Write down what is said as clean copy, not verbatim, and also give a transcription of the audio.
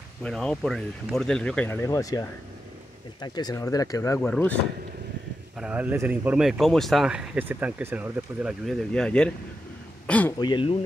Bueno, vamos por el borde del río Cañaveralejo hacia el tanque senador de la quebrada Guarruz para darles el informe de cómo está este tanque senador después de la lluvia del día de ayer. Hoy es lunes.